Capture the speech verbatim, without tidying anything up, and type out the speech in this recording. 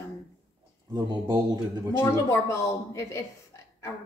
Um, A little more bold than what you would. more, a little more bold. If, if I